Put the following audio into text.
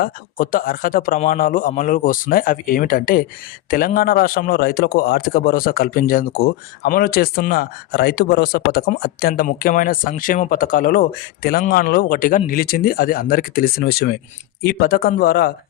కొత్త అర్హత ప్రమాణాలు అమలులోకి వస్తున్నాయి. అవి ఏమిటంటే, తెలంగాణ రాష్ట్రంలో రైతులకు ఆర్థిక భరోసా కల్పించేందుకు అమలు చేస్తున్న రైతు భరోసా పథకం అత్యంత ముఖ్యమైన సంక్షేమ పథకాలలో తెలంగాణలో ఒకటిగా నిలిచింది. అది అందరికీ తెలిసిన విషయమే. ఈ పథకం ద్వారా